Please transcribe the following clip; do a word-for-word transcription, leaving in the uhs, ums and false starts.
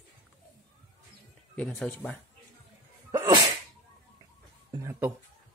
វាមិនសូវច្បាស់ណាទោស។